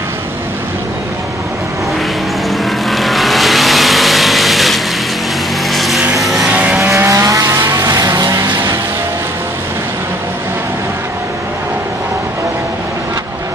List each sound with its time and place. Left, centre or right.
2.6 s vehicle: centre
6.5 s vehicle: centre
6.8 s vehicle: right
7.1 s vehicle: right